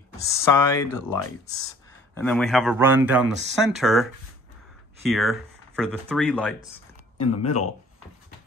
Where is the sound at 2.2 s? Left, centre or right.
Centre.